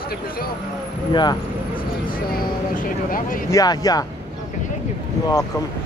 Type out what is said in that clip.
To Brazil? Yeah. So should I go that way? Yeah. Okay, thank you. You're welcome.